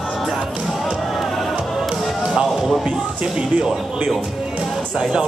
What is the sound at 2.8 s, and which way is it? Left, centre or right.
Speech, right.